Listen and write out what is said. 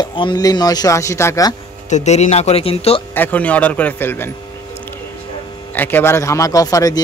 Only 980 টাকা। তো দেরি না করে কিন্তু এখনই অর্ডার করে ফেলবেন, একেবারে ধামাকা অফারে দিয়ে।